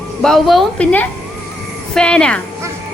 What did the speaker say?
ബൗബവും പിന്നെ ഫേനാ.